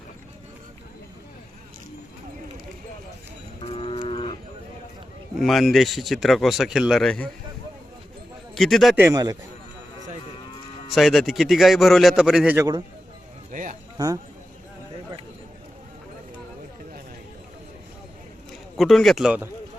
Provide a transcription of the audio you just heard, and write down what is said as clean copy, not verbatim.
माणदेशी चित्राकोसा खिल्लार आहे. किती दाते आहे मालक? साईदाती. किती गाई भरवली आतापर्यंत ह्याच्याकडून? हां, कुठून घेतला होता?